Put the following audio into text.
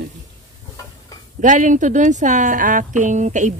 Galing to dun sa aking kaibigan.